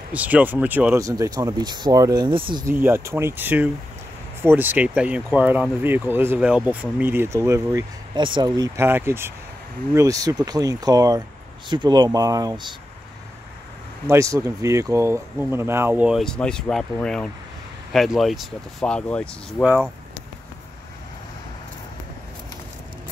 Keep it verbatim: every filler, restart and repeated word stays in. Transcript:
This is Joe from Ritchie Autos in Daytona Beach, Florida, and this is the uh, twenty-two Ford Escape that you inquired on. The vehicle is available for immediate delivery. S L E package, really super clean car, super low miles, nice looking vehicle, aluminum alloys, nice wraparound headlights, got the fog lights as well.